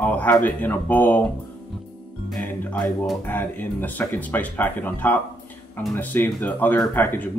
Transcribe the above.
I'll have it in a bowl and I will add in the second spice packet on top. I'm going to save the other package of